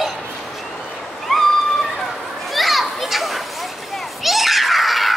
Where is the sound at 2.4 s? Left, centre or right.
Centre.